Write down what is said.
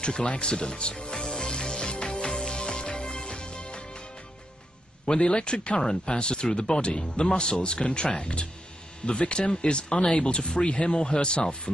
Electrical accidents. When the electric current passes through the body, the muscles contract. The victim is unable to free him or herself from